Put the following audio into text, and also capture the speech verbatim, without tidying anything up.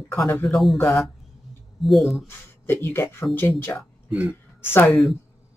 Kind of longer warmth that you get from ginger. Mm. So.